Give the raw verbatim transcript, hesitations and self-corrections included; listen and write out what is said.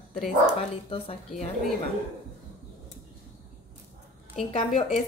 Tres palitos aquí arriba. En cambio,